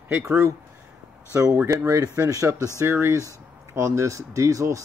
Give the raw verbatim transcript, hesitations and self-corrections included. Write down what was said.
Hey crew, so we're getting ready to finish up the series on this diesel.